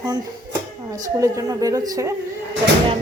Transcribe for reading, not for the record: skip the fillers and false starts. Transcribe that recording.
এখন স্কুলের জন্য বেরোচ্ছে। তারপরে।